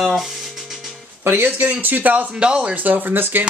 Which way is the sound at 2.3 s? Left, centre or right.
Centre.